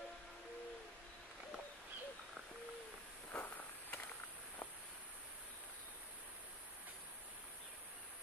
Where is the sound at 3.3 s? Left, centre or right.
Left.